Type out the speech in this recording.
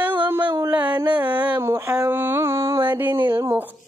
ومولانا محمد المختار.